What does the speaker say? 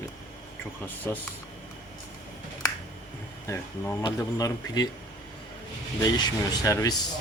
Çok hassas. Evet, normalde bunların pili değişmiyor. Servis.